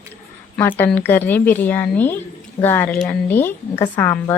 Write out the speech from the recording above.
Mutton curry, biryani, గారెలండి, ఇంకా సాంబార్.